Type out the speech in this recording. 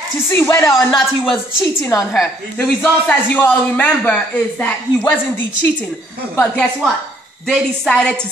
To see whether or not he was cheating on her. The results, as you all remember, is that he was indeed cheating. But guess what? They decided to